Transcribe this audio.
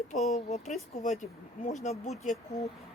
Оприскувати можна будь-яку.